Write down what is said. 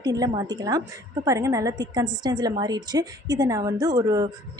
டின்னில் மாற்றிக்கலாம். இப்போ பாருங்கள், நல்லா திக் கன்சிஸ்டன்சியில் மாறிடுச்சு. இதை நான் வந்து ஒரு